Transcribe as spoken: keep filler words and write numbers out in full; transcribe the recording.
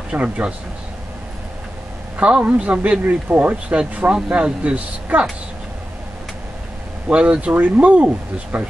Of justice comes amid reports that Trump has discussed whether to remove the special.